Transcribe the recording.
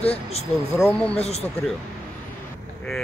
Στον δρόμο μέσα στο κρύο.